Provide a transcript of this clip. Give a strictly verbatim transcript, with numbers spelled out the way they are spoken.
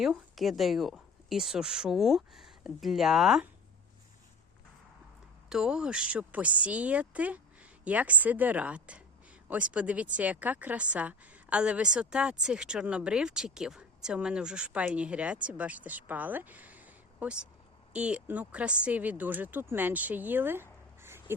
Кидаю і сушу для того, щоб посіяти як сидерат. Ось подивіться, яка краса. Але висота цих чорнобривчиків, це у мене вже шпальні грядці, бачите, шпали. Ось. І, ну, красиві дуже. Тут менше їли. І